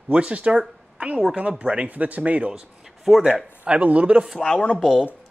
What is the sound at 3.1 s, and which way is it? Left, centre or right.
Speech, centre.